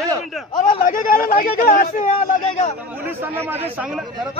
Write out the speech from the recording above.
अरे लगेगा ना, लगेगा, ऐसे यहाँ लगेगा. पोलिसांना माझं सांगणं.